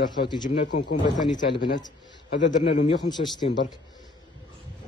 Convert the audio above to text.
خوتي جبنا لكم combat ثاني تاع البنات، هذا درنا له 165 برك.